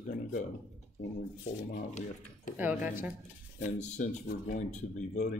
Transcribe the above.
Gonna go. When we pull them out, we have to put them in. Oh, gotcha. And since we're going to be voting